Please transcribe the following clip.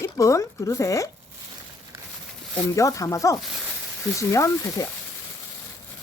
이쁜 그릇에 옮겨 담아서 드시면 되세요.